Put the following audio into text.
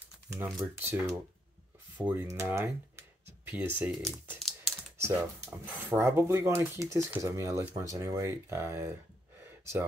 Number 249. It's a PSA 8. So I'm probably going to keep this because I mean I like Burns anyway. So.